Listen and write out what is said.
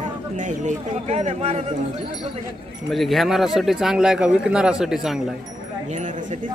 नाही, लय काही म्हणजे घेणारासाठी चांगला आहे का विकणारासाठी चांगला आहे? घेणाऱ्यासाठी.